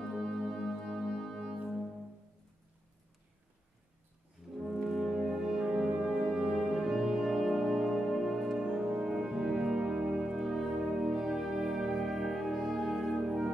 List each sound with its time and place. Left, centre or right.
0.1 s music: centre
4.4 s music: centre
9.0 s brass instrument: centre
9.5 s music: centre
10.3 s music: centre